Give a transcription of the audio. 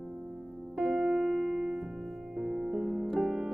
(no speech)